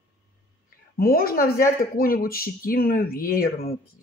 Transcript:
Можно взять какую-нибудь щетинную веерную кисть.